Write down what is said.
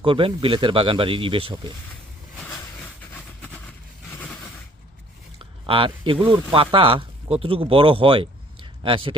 করবেন বিলেতের বাগানবাড়ির ইবে শপে। আর এগুলোর পাতা কতটুকু বড় হয় সেটা।